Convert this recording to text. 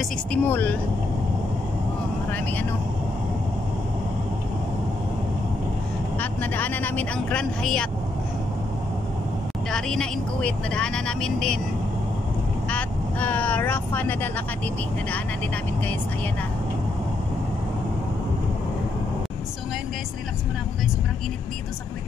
60 Mall. Oh, maraming ano. At nadaanan namin ang Grand Hyatt. The Arena in Kuwait, nadaanan namin din. At Rafa Nadal Academy, nadaanan din namin guys. Ayan na. So ngayon guys, relax muna ako guys. Sobrang init dito sa Kuwait.